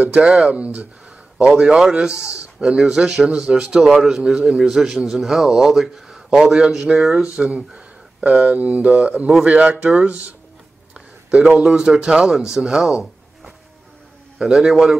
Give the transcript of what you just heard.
The damned, all the artists and musicians, there's still artists and musicians in hell. All the engineers and movie actors, they don't lose their talents in hell. And anyone who